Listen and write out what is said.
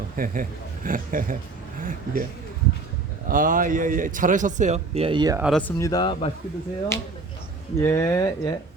예. 아, 예, 예. 잘하셨어요. 예, 예. 알았습니다. 맛있게 드세요. 예, 예.